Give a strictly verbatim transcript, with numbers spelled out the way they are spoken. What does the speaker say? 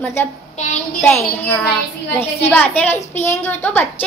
मतलब टैंक। हाँ वैसी बात है गाइस, पियेंगे तो बच्चे।